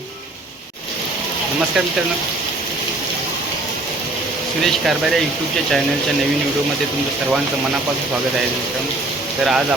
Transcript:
नमस्कार मित्रांनो, सुरेश कारभार या यूट्यूबच्या चॅनलच्या नवीन व्हिडिओमध्ये तुमचं सर्वांचं मनापासून स्वागत आहे मित्रांनो. तर आज.